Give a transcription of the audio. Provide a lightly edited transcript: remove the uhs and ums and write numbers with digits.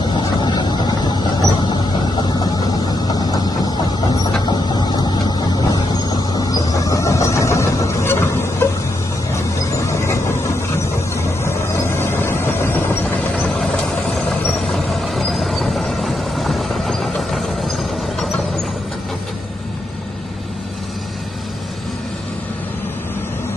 (no speech)